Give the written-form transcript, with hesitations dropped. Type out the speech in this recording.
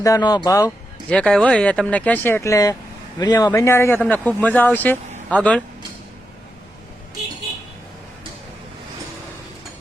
નો ભાવ જે કાંઈ હોય એ તમને કહેશે, એટલે વિડીયોમાં બન્યા રહેજો, તમને ખૂબ મજા આવશે આગળ.